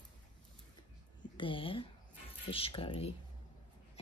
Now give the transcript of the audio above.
There, fish curry.